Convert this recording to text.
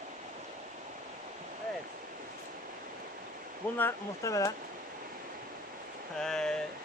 Evet. Bunlar muhtemelen